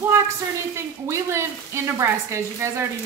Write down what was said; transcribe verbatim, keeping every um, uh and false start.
Blocks or anything. We live in Nebraska, as you guys already